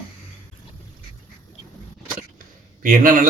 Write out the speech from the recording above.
இப்போ என்ன நல்லா.